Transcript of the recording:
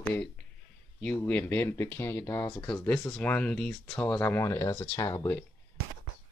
That you invented the Kenya dolls, because this is one of these toys I wanted as a child, but.